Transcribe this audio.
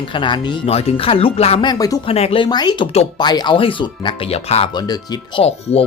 ขนาดนี้หน่อยถึงขั้นลุกลามแม่งไปทุกแผนกเลยไหมจบๆไปเอาให้สุด นักกายภาพ Wonder Kid พ่อครัว